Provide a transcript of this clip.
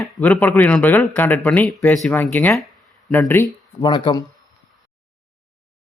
விருப்பக்கூடிய நண்பர்கள் கான்டாக்ட் பண்ணி பேசி வாங்கிக்கோங்க. நன்றி, வணக்கம்.